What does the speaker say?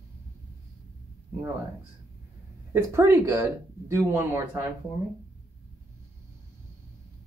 And relax. It's pretty good. Do one more time for me.